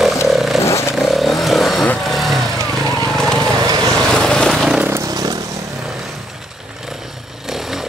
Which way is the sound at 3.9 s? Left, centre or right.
Centre.